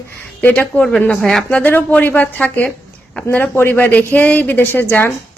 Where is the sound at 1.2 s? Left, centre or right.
Centre.